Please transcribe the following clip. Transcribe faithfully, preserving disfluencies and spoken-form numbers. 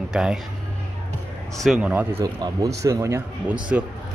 Cái xương của nó thì dùng ở bốn xương thôi nhá, bốn xương.